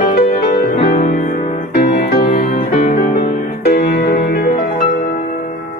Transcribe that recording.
(no speech)